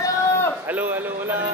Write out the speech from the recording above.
Hello, hello, hola.